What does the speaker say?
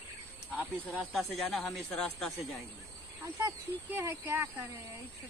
आप इस रास्ता से जाना, हम इस रास्ता से जाएंगे। अच्छा ठीक है, क्या करें।